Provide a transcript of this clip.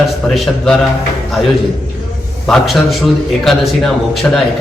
પરિષદ દ્વારા આયોજિત માગશર સુદ એકાદશીના મોક્ષદા.